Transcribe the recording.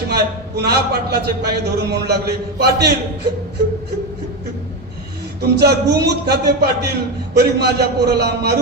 माय पुन्हा पाटलाचे पाय धरून म्हणू लागले, पाटील, तुमचा गुमूत खाते पाटील, परी माझ्या पोराला मारू.